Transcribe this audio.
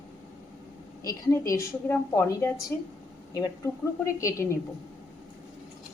এখানে 150 গ্রাম পনির আছে, এবার টুকরো করে কেটে নেব।